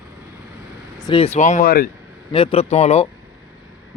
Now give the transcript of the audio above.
శ్రీ స్వామివారి నేతృత్వంలో.